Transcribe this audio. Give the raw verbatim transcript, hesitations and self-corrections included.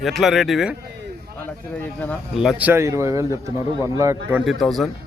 ఎట్లా రేట్ ఇవి? లక్ష ఇరవై వేలు చెప్తున్నారు, one lock twenty thousand.